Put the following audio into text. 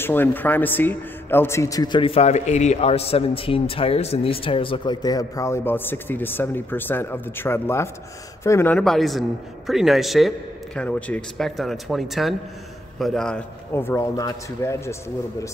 Michelin Primacy LT235 80 R17 tires, and these tires look like they have probably about 60 to 70% of the tread left. Frame and underbody's in pretty nice shape, kind of what you expect on a 2010, but overall not too bad, just a little bit of